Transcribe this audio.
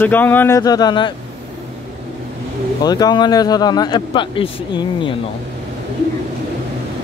是刚刚列车长的，我是刚刚列车长的111年哦。